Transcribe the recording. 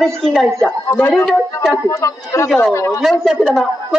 式会社メルボ企画以上4色玉。